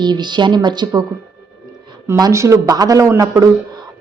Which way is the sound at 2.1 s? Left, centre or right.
Centre.